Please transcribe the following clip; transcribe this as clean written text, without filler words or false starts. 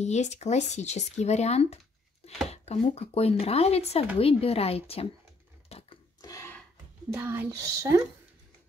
Есть классический вариант. Кому какой нравится, выбирайте. Так. Дальше.